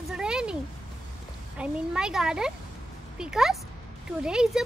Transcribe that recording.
It's raining. I'm in my garden because today is a